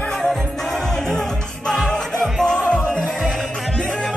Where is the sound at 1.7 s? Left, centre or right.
Centre.